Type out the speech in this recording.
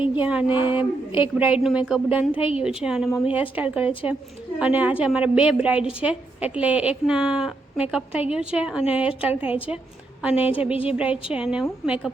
ગયા અને એક બ્રાઇડનું મેકઅપ ડન થઈ ગયું છે અને મમ્મી હેરસ્ટાઈલ કરે છે. અને આજે અમારે બે બ્રાઇડ છે, એટલે એકના મેકઅપ થઈ ગયું છે અને હેરસ્ટાઈલ થાય છે અને જે બીજી બ્રાઇડ છે એને હું મેકઅપ.